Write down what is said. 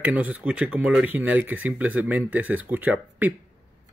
Que no se escuche como el original, que simplemente se escucha pip.